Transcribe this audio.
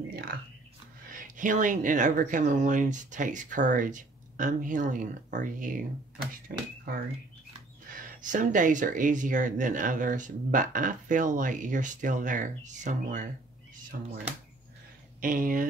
Yeah. Healing and overcoming wounds takes courage. I'm healing, are you? Our strength card. Some days are easier than others, but I feel like you're still there somewhere, somewhere. And